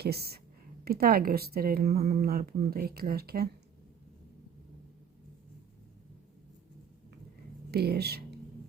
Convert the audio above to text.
Bir daha gösterelim hanımlar bunu da eklerken. 1.